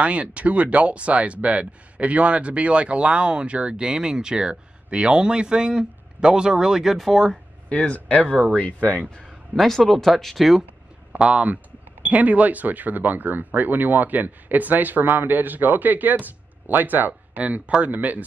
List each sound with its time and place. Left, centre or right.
0.0 s speech: right; by 7.0 s centre
7.0 s speech: centre
7.7 s speech: left
9.6 s speech: centre
11.1 s speech: right
17.4 s speech: right
17.8 s speech: right